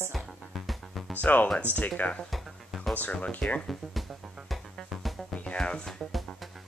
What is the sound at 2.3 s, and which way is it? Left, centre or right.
Music, centre.